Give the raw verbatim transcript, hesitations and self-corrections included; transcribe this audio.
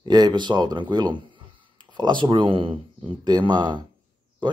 E aí, pessoal, tranquilo? Vou falar sobre um, um tema, eu